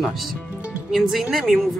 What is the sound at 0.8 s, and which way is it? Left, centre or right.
Speech, centre.